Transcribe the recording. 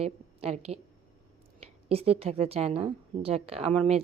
আর কি, স্থির থাকতে চায় না। যাক, আমার মেয়ে।